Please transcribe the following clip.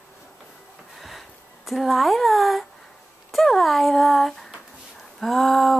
Delilah! Delilah! Oh.